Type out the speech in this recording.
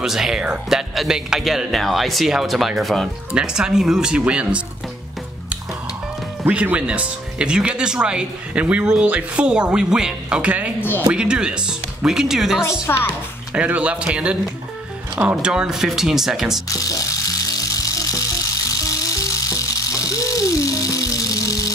Was hair. I get it now. I see how it's a microphone. Next time he moves, he wins. We can win this. If you get this right and we roll a 4, we win, okay? Yeah. We can do this. We can do this. Only 5. I got to do it left-handed. Oh, darn, 15 seconds. Yeah.